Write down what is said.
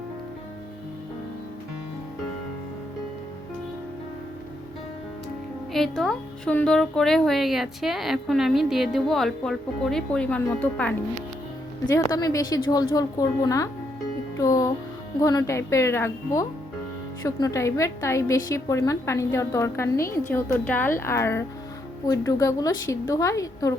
এই তো সুন্দর করে হয়ে গেছে। এখন আমি দিয়ে দেবো অল্প অল্প করে পরিমাণ মতো পানি। যেহেতু আমি বেশি ঝোল ঝোল করব না, একটু ঘন টাইপের রাখবো, শুকনো টাইপের, তাই বেশি পরিমাণ পানি দেওয়ার দরকার নেই। যেহেতু ডাল আর পুঁইর ডুগাগুলো সিদ্ধ হয়।